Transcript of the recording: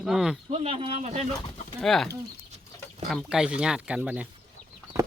พูดมาทางประเทศลูก เออ ทำไก่สิญาติกันบัดนี้